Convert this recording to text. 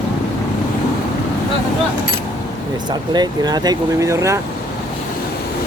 Okay, start ulit. Tingnan natin kung may minor na.